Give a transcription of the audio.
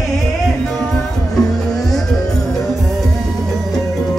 น้องเอ๋ย